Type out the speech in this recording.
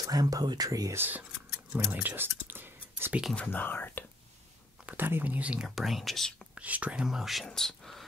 Slam poetry is really just speaking from the heart, without even using your brain, just straight emotions.